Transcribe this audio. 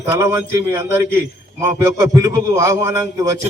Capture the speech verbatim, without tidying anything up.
తల వంచి మీ అందరికీ మా యొక్క పిలుపుకు ఆహ్వానానికి వచ్చి.